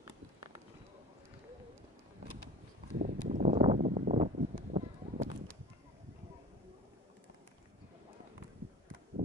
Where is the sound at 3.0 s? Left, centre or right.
Right.